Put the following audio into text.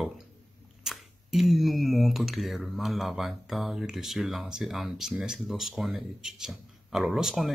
Il nous montre clairement l'avantage de se lancer en business lorsqu'on est étudiant. Alors, lorsqu'on est